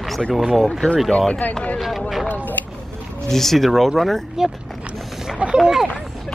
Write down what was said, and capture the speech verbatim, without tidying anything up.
It's like a little prairie dog. Did you see the Roadrunner? Yep. Look at this.